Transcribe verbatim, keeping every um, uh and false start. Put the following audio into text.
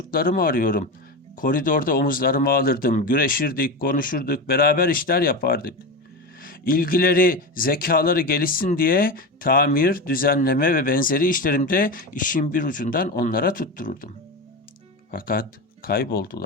Çocuklarımı arıyorum. Koridorda omuzlarıma alırdım, güreşirdik, konuşurduk, beraber işler yapardık. İlgileri, zekaları gelişsin diye tamir, düzenleme ve benzeri işlerimde işin bir ucundan onlara tuttururdum. Fakat kayboldular.